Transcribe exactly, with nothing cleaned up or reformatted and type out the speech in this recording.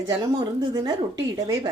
ஜலமும் இருந்ததுன்னா ரொட்டி இடவே.